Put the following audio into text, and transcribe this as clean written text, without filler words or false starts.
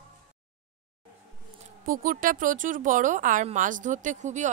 পুকুরটা প্রচুর বড় আর মাছ ধরতে খুবই